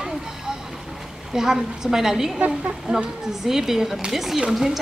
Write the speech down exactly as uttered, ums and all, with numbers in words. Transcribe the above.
Wir haben zu meiner Linken noch die Seebären Lissy und hinter